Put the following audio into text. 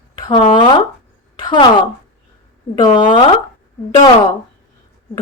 ঠ ঠ, ড ড।